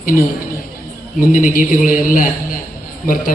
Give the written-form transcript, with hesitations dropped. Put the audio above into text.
ಇನ್ನು ಮುಂದಿನ ಗೀತೆಗಳು ಎಲ್ಲ ಬರ್ತಾ.